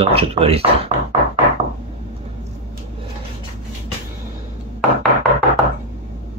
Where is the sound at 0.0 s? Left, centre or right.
Centre.